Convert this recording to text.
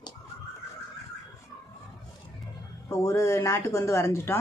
இப்போ ஒரு நாட்டுக்கு வந்து வரைஞ்சிட்டோம்.